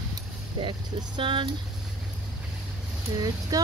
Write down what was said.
Back to the sun. There it's